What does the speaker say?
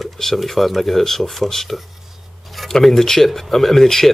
75 megahertz or faster. I mean the chip.